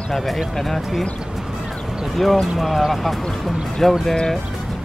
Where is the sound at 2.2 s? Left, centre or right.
Centre.